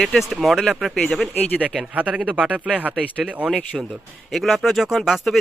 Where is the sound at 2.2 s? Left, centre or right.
Right.